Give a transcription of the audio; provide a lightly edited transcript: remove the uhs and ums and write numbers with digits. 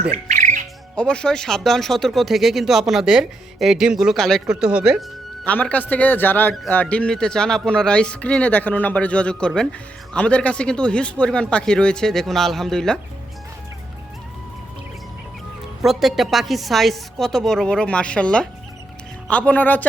অবশ্যই সাবধান সতর্ক থেকে কিন্তু আপনাদের এই ডিমগুলো কালেক্ট করতে হবে। আমার কাছ থেকে যারা ডিম নিতে চান আপনারা স্ক্রিনে দেখানো নাম্বারে যোগাযোগ করবেন। আমাদের কাছে কিন্তু হিউজ পরিমাণ পাখি রয়েছে। দেখুন আলহামদুলিল্লাহ, প্রত্যেকটা পাখির সাইজ কত বড় বড়, মার্শাল্লাহ। আপনারা।